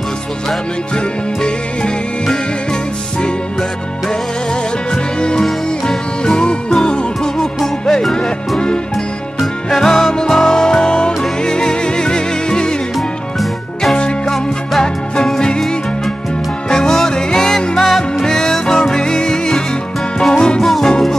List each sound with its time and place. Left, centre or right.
4.9 s music: left
8.1 s music: centre
9.8 s music: centre
14.2 s music: centre
16.6 s music: centre
20.6 s music: centre